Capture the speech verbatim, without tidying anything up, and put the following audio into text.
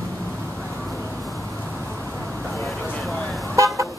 (no speech)